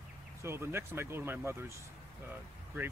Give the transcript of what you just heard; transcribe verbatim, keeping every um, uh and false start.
So the next time I go to my mother's uh, grave.